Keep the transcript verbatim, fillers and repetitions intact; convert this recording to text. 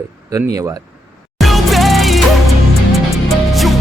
ધન્યવાદ.